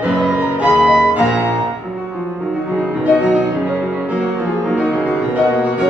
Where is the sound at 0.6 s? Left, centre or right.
Centre.